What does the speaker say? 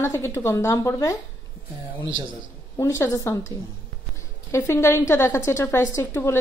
থেকে একটু কম, দাম পড়বে 19,000। 19,000 সামথিং। এই ফিঙ্গারিংটা দেখাচ্ছে, এটার প্রাইসটা একটু বলে।